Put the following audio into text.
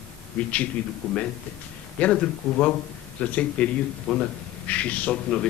Відчитує документи. Я надрукував за цей період понад 600 нових.